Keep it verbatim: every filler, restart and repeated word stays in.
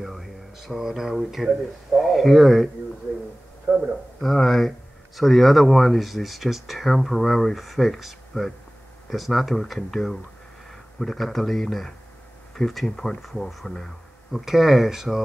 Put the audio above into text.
Here. So now we can hear it. Using terminal. All right. So the other one is, is just temporary fix, but there's nothing we can do with the Catalina fifteen point four for now. Okay, so.